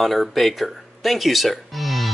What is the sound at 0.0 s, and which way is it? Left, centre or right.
Speech, centre.